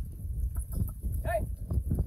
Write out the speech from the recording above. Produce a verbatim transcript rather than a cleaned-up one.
Hey.